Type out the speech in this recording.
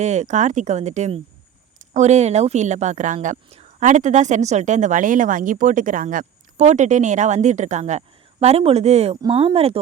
கார்த்திக்கை வந்துட்டு ஒரு லவ் ஃபீலில் பார்க்குறாங்க. அடுத்ததாக சரின்னு சொல்லிட்டு அந்த வளையலை வாங்கி போட்டுக்கிறாங்க. போட்டுட்டு நேராக வந்துட்டு இருக்காங்க. வரும்பொழுது மாமர.